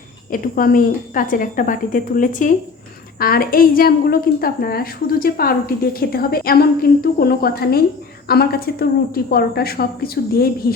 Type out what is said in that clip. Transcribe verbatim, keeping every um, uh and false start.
এটুকু আমি কাচের একটা বাটিতে তুলেছি। আর এই জ্যামগুলো কিন্তু আপনারা শুধু যে পাউরুটি দিয়ে খেতে হবে এমন কিন্তু কোনো কথা নেই। আমার কাছে তো রুটি পরোটা সব কিছু দিয়েই ভীষণ।